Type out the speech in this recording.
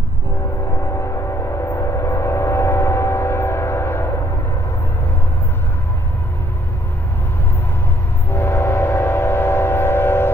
(no speech)